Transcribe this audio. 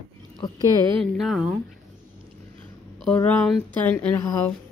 Okay, now around 10 and a half.